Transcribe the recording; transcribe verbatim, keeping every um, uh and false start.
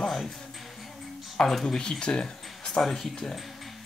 Live, ale były hity, stare hity.